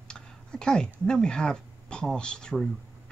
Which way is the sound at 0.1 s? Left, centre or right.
Centre.